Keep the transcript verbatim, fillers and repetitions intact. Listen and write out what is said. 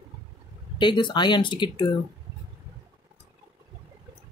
Take this eye and stick it to.